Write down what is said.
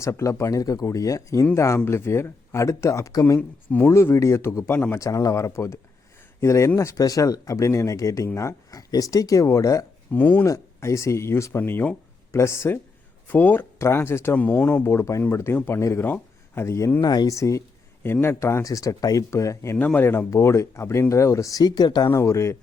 கான்செப்டில் பண்ணியிருக்கக்கூடிய இந்த ஆம்பிளிஃபையர் அடுத்த அப்கமிங் முழு வீடியோ தொகுப்பாக நம்ம சேனலில் வரப்போகுது. இதில் என்ன ஸ்பெஷல் அப்படின்னு என்ன கேட்டிங்கன்னா, எஸ்டிகேவோட 3 ஐசி யூஸ் பண்ணியும் plus 4 transistor mono board பயன்படுத்தியும் பண்ணியிருக்கிறோம். அது என்ன ஐசி, என்ன டிரான்சிஸ்டர் டைப்பு, என்ன மாதிரியான போர்டு அப்படின்ற ஒரு சீக்ரெட்டான ஒரு